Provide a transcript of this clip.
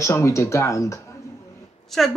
With the gang. Ṣe.